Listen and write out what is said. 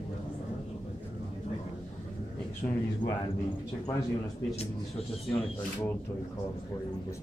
E sono gli sguardi, c'è quasi una specie di dissociazione tra il volto, il corpo e il